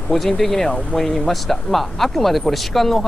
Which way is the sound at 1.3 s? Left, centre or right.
Centre.